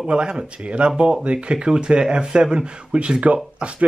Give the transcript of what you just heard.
Well, I haven't cheated. I bought the Kakute F7, which has got a